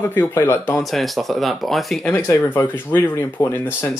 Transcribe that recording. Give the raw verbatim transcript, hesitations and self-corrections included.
Other people play like Dante and stuff like that, but I think M X Xavier Invoker is really, really important in the sense